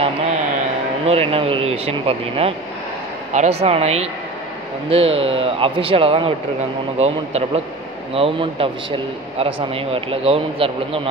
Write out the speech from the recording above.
இல்லாமல் இன்னொரு என்ன ஒரு விஷயம்னு பார்த்தீங்கன்னா, அரசாணை வந்து அஃபிஷியலாக தாங்க விட்டுருக்காங்க. ஒன்றும் கவர்மெண்ட் தரப்பில், கவர்மெண்ட் அஃபிஷியல் அரசாணையும் வரல. கவர்மெண்ட் தரப்புலேருந்து ஒன்றும்.